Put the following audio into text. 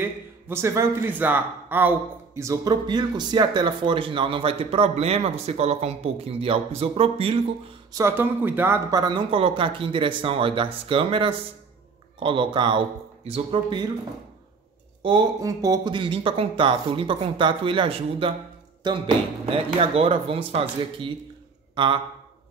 Você vai utilizar álcool isopropílico. Se a tela for original não vai ter problema, você colocar um pouquinho de álcool isopropílico. Só tome cuidado para não colocar aqui em direção, ó, das câmeras. Coloca álcool isopropílico ou um pouco de limpa-contato. O limpa-contato ele ajuda também, né? E agora vamos fazer aqui a